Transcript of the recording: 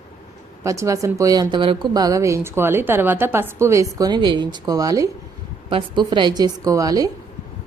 పచ్చివాసన పోయేంత వరకు బాగా వేయించుకోవాలి. తర్వాత పసుపు వేసుకొని వేయించుకోవాలి. పసుపు ఫ్రై చేసుకోవాలి.